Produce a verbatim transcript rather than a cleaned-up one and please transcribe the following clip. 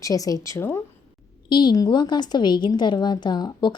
చేసేయచ్చు. ఈ ఇంగువ కాస్త వేగిన తర్వాత ఒక.